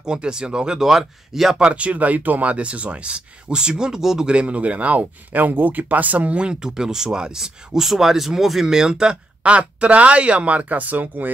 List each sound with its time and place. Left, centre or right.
0.0 s speech: right
0.7 s speech: centre
1.6 s speech: right
2.5 s speech: right; by 4.3 s centre
4.3 s speech: right
9.4 s speech: right